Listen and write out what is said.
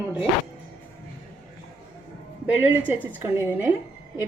ನೋಡಿರಿ, ಬೆಳ್ಳುಳ್ಳಿ ಚಚ್ಚಿಸ್ಕೊಂಡಿದ್ದೀನಿ. ಈ.